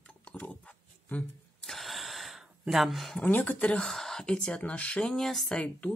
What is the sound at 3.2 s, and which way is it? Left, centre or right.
Speech, left.